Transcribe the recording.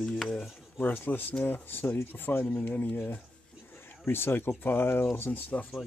Worthless now, so you can find them in any recycle piles and stuff like.